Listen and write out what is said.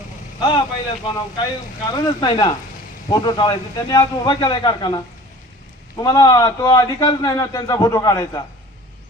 हा, पहिल्याच पानावर काही कारणच नाही ना फोटो टाळायचं. त्यांनी आज उभा केलाय कारखाना, तुम्हाला तो अधिकारच नाही ना त्यांचा फोटो काढायचा.